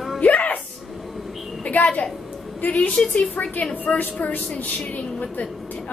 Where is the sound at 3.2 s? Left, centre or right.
Left.